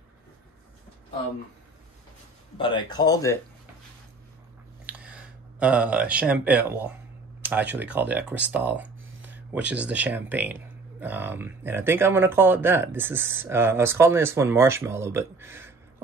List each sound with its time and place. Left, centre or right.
2.5 s speech: centre
4.8 s a sound: centre
7.4 s speech: centre